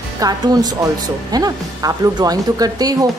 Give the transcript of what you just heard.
cartoons also, है ना? आप लोग ड्राइंग तो करते ही हो।